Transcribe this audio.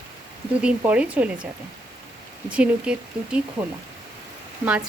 দুদিন পরে চলে যাবে। ঝিনুকের দুটি খোলা। মাঝ।